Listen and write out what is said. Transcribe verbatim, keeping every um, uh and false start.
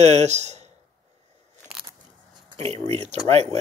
This, let me read it the right way.